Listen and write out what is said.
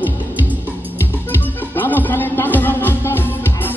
Vamos calentando gargantas.